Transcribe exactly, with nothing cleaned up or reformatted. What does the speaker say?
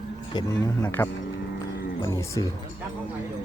เห็นนะครับ วันนี้ซื้อ